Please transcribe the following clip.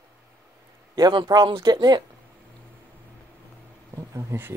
You having problems getting it? Oh, here she